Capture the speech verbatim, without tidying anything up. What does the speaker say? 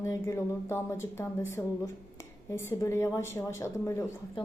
Göl olur, damlacıktan da sel olur. Neyse böyle yavaş yavaş adım böyle ufaktan.